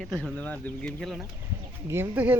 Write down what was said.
এত সুন্দর মার, তুমি গেম খেলো না? গেম তো খেল।